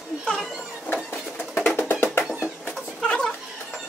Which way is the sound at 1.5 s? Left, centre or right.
Left.